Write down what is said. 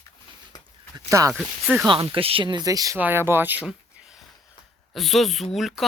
Так, циганка ще не зайшла, я бачу. Зозулька.